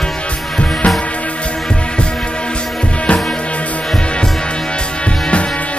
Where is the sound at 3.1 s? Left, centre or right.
Left.